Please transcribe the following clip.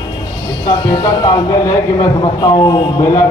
इतना बेहतर तालमेल है कि मैं समझता हूँ मेला।